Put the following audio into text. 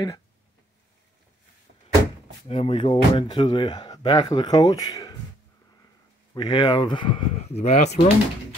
Then we go into the back of the coach. We have the bathroom.